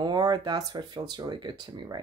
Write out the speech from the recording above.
More, that's what feels really good to me right